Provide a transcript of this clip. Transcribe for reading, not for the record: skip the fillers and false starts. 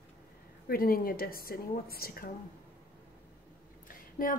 Written in your destiny, what's to come. Now,